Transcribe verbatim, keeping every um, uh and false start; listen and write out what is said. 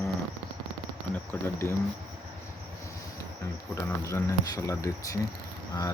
অনেক কটা ডিম আমি ফোটানোর জন্য ইনশাল্লাহ দিচ্ছি। আর।